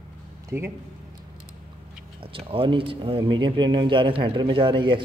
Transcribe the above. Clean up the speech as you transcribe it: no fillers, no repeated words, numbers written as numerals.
ठीक है। अच्छा, और नीचे मीडियन प्लेन में हम जा रहे हैं, सेंटर में जा रहे हैं, ये।